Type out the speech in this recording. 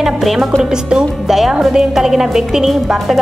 ప్రేమ కురిపిస్తూ దయాహృదయం కలిగిన వ్యక్తిని భర్తగా.